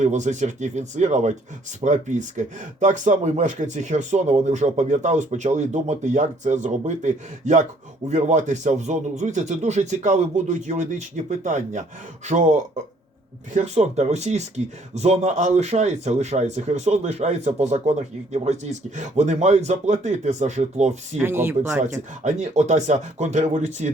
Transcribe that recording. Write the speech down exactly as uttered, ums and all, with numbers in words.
Засертифицировать з пропискою. Так само і мешканці Херсона, вони вже опам'ятались, почали думати, як це зробити, як увірватися в зону. Розумієте, це дуже цікаві будуть юридичні питання, що е, Херсон та російський, зона А лишається, лишається, Херсон лишається по законах їхнім російських. Вони мають заплатити за житло всі Они компенсації. Ані отася контрреволюційна.